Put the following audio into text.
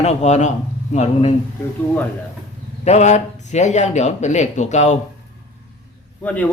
เนาะพอเนาะงวดหนึ่ง คือทุกวันแหละ แต่ว่าเสียอย่างเดียวมันเป็นเลขตัวเก่า วันนี้